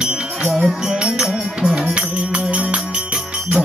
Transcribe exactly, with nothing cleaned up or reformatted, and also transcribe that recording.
Dasharath.